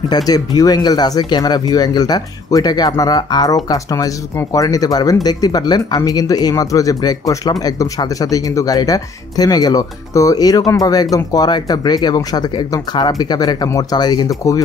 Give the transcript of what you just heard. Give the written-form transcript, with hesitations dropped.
এটা যে ভিউ অ্যাঙ্গেলটা আছে, ক্যামেরা ভিউ অ্যাঙ্গেলটা, ওইটাকে আপনারা আরও কাস্টমাইজ করে নিতে পারবেন। দেখতেই পারলেন আমি কিন্তু এইমাত্র যে ব্রেক কষলাম, একদম সাথে সাথেই কিন্তু গাড়িটা থেমে গেল। তো এইরকমভাবে একদম কড়া একটা ব্রেক এবং সাথে একদম খারাপ পিকআপের একটা মোড চালাইতে কিন্তু খুবই